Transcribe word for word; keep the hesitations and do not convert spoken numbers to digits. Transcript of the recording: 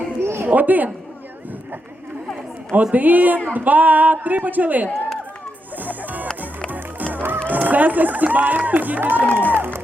Один. Один, два, три, почали. Все застібаємо, тоді біжимо.